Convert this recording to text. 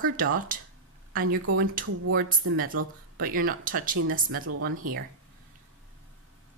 Dot, and you're going towards the middle, but you're not touching this middle one here.